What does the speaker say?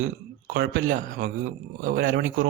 കുഴപ്പമില്ല, നമുക്ക് ഒരു അരമണിക്കൂർ.